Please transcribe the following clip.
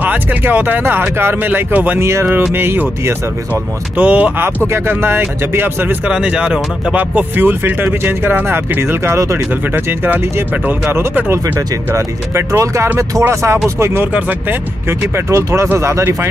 आजकल क्या होता है ना, हर कार में लाइक 1 ईयर में ही होती है सर्विस ऑलमोस्ट। तो आपको क्या करना है, जब भी आप सर्विस कराने जा रहे हो ना, तब आपको फ्यूल फिल्टर भी चेंज कराना है। आपकी डीजल कार हो तो diesel filter change करा लीजिए, पेट्रोल कार हो तो petrol filter change करा लीजिए। पेट्रोल कार में थोड़ा सा आप उसको इग्नोर कर सकते हैं क्योंकि पेट्रोल थोड़ा सा ज्यादा रिफाइंड।